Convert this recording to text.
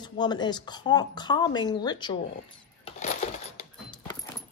Woman is calming rituals.